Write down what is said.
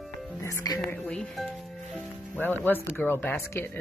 This currently, well, it was the girl basket.